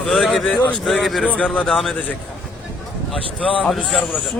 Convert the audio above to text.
Açtığı gibi rüzgarla devam edecek. Açtığı an rüzgar vuracak.